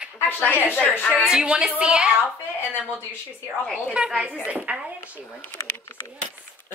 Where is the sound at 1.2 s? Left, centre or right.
Centre.